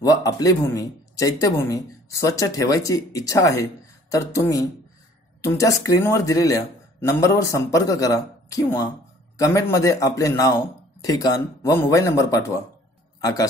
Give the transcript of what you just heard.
व आपली भूमी चैत्यभूमी स्वच्छ ठेवायची इच्छा आहे तर तुम्ही तुमच्या स्क्रीनवर दिलेल्या नंबरवर संपर्क करा किंवा कमेंटमध्ये आपले नाव, ठिकाण व मोबाईल नंबर पाठवा. आकाश.